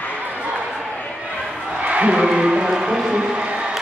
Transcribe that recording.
Julie Cardoso.